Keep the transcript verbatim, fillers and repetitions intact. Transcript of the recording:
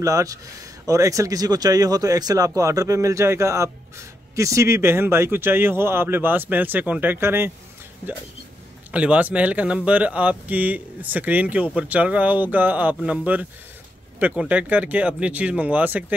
Large और Excel किसी को चाहिए हो तो एक्सेल आपको ऑर्डर पे मिल जाएगा। आप किसी भी बहन भाई को चाहिए हो, आप लिबास महल से कांटेक्ट करें। लिबास महल का नंबर आपकी स्क्रीन के ऊपर चल रहा होगा, आप नंबर पे कांटेक्ट करके अपनी चीज़ मंगवा सकते हैं।